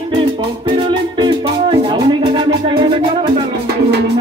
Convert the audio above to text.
Pim pom, pirulín, pim pom. La única camisa y el único pantalón.